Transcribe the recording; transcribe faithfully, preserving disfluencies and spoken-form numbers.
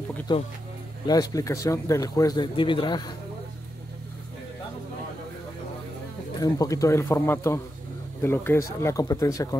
Un poquito la explicación del juez de Dividrag, un poquito el formato de lo que es la competencia con.